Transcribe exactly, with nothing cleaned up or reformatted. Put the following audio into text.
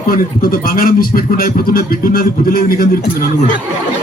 కొన్ని కొంత బంగారం తీసి పెట్టుకుంటే అయిపోతుండే, బిడ్డున్నది బుద్ధి లేదు నీకని తిడుతుంది నన్ను కూడా.